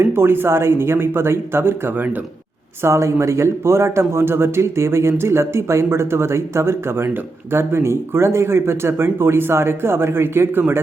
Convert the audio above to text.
பெண் போலீசாரை நியமிப்பதை தவிர்க்க வேண்டும். சாலை மறியல், போராட்டம் போன்றவற்றில் தேவையின்றி லத்தி பயன்படுத்துவதை தவிர்க்க வேண்டும். கர்ப்பிணி, குழந்தைகள் பெற்ற பெண் போலீசாருக்கு அவர்கள் கேட்கும்.